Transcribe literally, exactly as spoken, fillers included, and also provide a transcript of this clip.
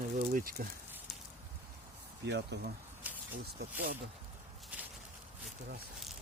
Невеличка п'ятого листопада. Якраз.